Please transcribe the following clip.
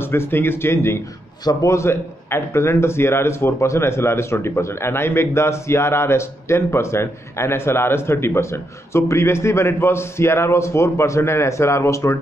This thing is changing. Suppose at present the CRR is 4%, SLR is 20%, and I make the CRR as 10% and SLR as 30%. So previously when it was CRR was 4% and SLR was